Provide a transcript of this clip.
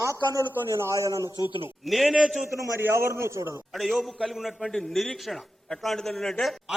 నా కన్నులతో నేను ఆయనను చూతును, నేనే చూతును, మరి ఎవరినూ చూడను. అంటే యోబు కలిగి ఉన్నటువంటి నిరీక్షణ ఎట్లాంటిది అంటే,